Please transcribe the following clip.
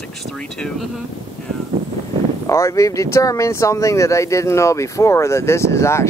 632. Mm-hmm. Yeah. All right, we've determined something that I didn't know before, that this is actually